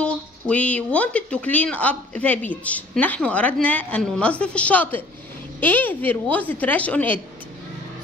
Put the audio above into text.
We wanted to clean up the beach. نحن أردنا أن ننظف الشاطئ. إيه there was trash on it.